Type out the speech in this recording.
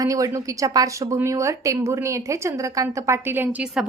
निवडणुकीच्या पार्श्वभूमीवर टेंभुर्णी येथे चंद्रकांत पाटील यांची सभा.